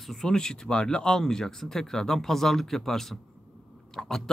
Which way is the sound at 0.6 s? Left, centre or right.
Left.